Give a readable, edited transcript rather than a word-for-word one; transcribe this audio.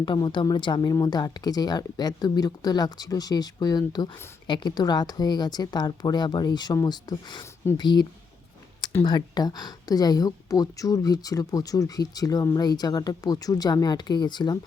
মতো আমরা জ্যামের মধ্যে আটকে যাই। আর এত বিরক্ত লাগছিল শেষ পর্যন্ত, একে তো রাত হয়ে গেছে, তারপরে আবার এই সমস্ত ভিড় ভাট্টা। তো যাই হোক, প্রচুর ভিড় ছিল, প্রচুর ভিড় ছিল। আমরা এই জায়গাটা প্রচুর জ্যামে আটকে গেছিলাম।